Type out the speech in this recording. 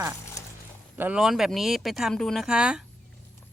ร้อนๆแบบนี้ไปทำดูนะคะ